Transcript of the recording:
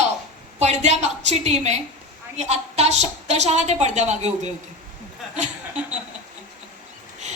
पडद्यामागची team आहे आणि आत्ता शब्दशः ते पडद्यामागे उभे होते.